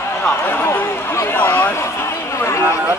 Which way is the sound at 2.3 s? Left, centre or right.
Left.